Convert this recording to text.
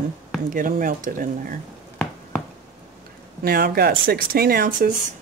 And get them melted in there. Now I've got 16 ounces.